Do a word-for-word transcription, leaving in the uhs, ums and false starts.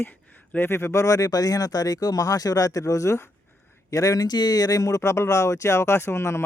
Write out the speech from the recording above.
రేపు ఫిబ్రవరి పదిహేనో తారీఖు మహాశివరాత్రి రోజు ఇరవై నుంచి ఇరవై మూడు ప్రభలు రా వచ్చే అవకాశం ఉందన్నమాట.